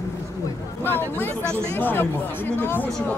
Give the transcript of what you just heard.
Ну, ми за те, щоб жінок.